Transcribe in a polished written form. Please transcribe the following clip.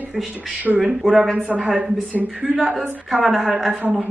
Richtig schön. Oder wenn es dann halt ein bisschen kühler ist, kann man da halt einfach noch